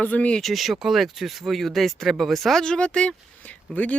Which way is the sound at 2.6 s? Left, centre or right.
Centre.